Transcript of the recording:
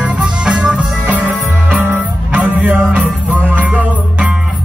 Mas ya no puedo.